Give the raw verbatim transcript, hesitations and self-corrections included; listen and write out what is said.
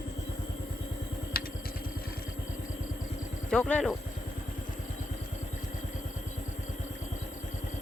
จกเลยลูก